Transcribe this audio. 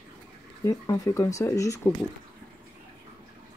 Et on fait comme ça jusqu'au bout.